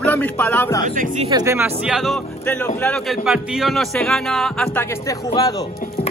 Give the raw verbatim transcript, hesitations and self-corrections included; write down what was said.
Mis palabras. No te exiges demasiado, tenlo claro que el partido no se gana hasta que esté jugado.